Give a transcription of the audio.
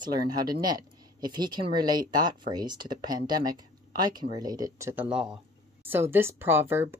Learn how to knit. If he can relate that phrase to the pandemic, I can relate it to the law. So this proverb